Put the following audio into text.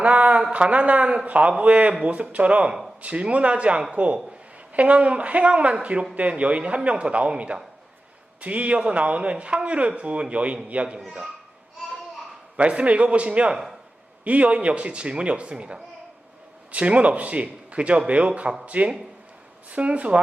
가난한 과부의 모습처럼 질문하지 않고 행악만 기록된 여인이 한 명 더 나옵니다. 뒤이어서 나오는 향유를 부은 여인 이야기입니다. 말씀을 읽어보시면 이 여인 역시 질문이 없습니다. 질문 없이 그저 매우 값진 순수한